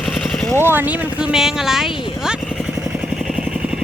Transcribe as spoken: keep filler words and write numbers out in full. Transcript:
โอ้อันนี้มันคือแมงอะไรเออ